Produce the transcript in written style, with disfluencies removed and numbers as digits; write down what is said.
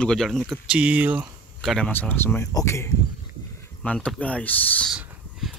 Juga jalannya kecil, gak ada masalah semuanya. Oke, mantep guys.